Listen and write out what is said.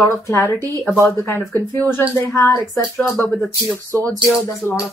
Lot of clarity about the kind of confusion they had, etc. But with the Three of Swords here, there's a lot of